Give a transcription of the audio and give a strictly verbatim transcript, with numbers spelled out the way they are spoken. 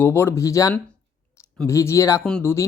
গোবর ভিজান, ভিজিয়ে রাখুন দুদিন।